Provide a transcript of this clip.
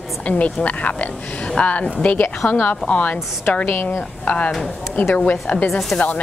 And making that happen. They get hung up on starting either with a business development.